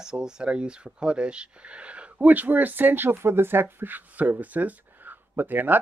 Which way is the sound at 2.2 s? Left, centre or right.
Right.